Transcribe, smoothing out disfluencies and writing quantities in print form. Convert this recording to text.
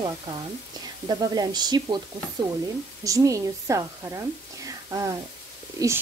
Молока, добавляем щепотку соли, жменю сахара, еще.